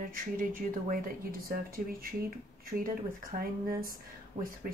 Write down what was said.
Treated you the way that you deserve to be treated, with kindness, with